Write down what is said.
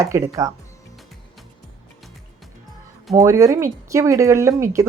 ആക്കിയെടുക്കാം. മോരുകറി മിക്ക വീടുകളിലും മിക്ക